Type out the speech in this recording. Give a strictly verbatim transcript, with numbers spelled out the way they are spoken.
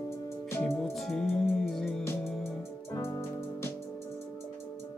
People teasing.